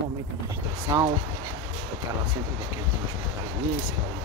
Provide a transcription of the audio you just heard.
Momento de distração, eu quero ela sempre um pouquinho aqui mais por trás de mim, se ela.